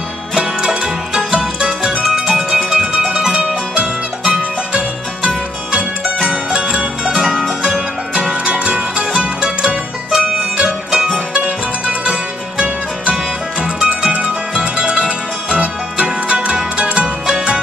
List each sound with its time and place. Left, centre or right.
0.7 s music: centre
7.3 s music: centre
8.1 s music: right
10.1 s music: centre
11.3 s music: right